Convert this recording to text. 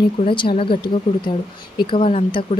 కూడా చాలా గట్టిగా కొడతాడు. ఇక వాళ్ళంతా కూడా.